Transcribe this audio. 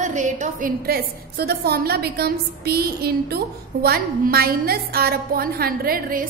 Rate of interest. So the formula becomes P into 1 minus R upon 100 raised.